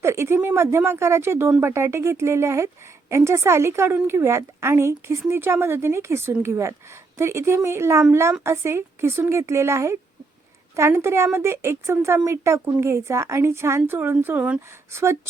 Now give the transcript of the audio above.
तर इथे मी मध्यम आकाराचे 2 बटाटे घेतलेले आहेत. यांच्या साली काढून घेऊयात आणि खिसणीच्या मदतीने खिसून घेऊयात. तर इथे मी लांब लांब असे खिसून घेतलेलं आहे. त्यानंतर यामध्ये 1 चमचा मीठ टाकून घ्यायचा आणि छान चोळून चोळून स्वच्छ.